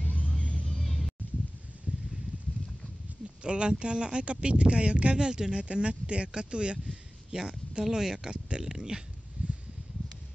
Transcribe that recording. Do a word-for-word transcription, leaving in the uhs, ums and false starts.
Nyt ollaan täällä aika pitkään jo kävelty näitä nättejä katuja ja taloja kattellen. Ja